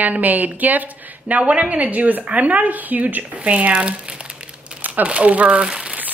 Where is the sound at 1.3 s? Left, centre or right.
Right.